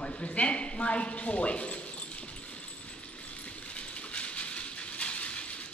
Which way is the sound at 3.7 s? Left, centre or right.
Left.